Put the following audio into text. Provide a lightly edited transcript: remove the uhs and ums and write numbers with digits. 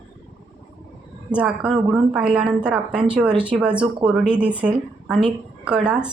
झाकण उघडून पाहिल्यानंतर आप्यांची वरची बाजू कोरडी दिसेल आणि कडा.